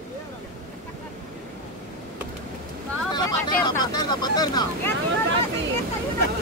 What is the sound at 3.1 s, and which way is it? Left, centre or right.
Vehicle, centre.